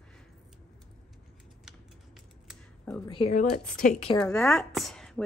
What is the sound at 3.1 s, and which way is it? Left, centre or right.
A woman's voice, left.